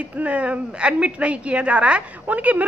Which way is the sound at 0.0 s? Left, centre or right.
Right.